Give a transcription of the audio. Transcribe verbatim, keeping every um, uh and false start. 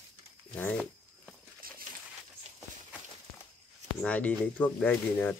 Đấy. Nay đi lấy thuốc đây thì là.